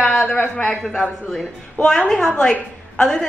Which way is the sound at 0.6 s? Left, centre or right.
Centre.